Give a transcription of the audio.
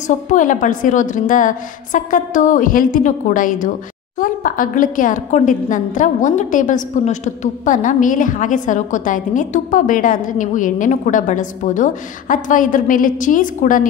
ಸೊಪ್ಪು ಎಲ್ಲ ಬಳಸಿರೋದ್ರಿಂದ ಸಖತ್ತು ಹೆಲ್ತಿನೂ ಕೂಡ ಇದು. ಸ್ವಲ್ಪ ಅಗಳಕ್ಕೆ ಹರ್ಕೊಂಡಿದ್ದ ನಂತರ 1 ಟೇಬಲ್ ಸ್ಪೂನಷ್ಟು ತುಪ್ಪನ ಮೇಲೆ ಹಾಗೆ ಸರಕೋತಾ ಇದ್ದೀನಿ. ತುಪ್ಪ ಬೇಡ ಅಂದರೆ ನೀವು ಎಣ್ಣೆನೂ ಕೂಡ ಬಳಸ್ಬೋದು, ಅಥವಾ ಇದ್ರ ಮೇಲೆ ಚೀಸ್ ಕೂಡ.